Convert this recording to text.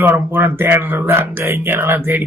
பூரா தேடுறது, அங்கே இங்கே நல்லா தேடி.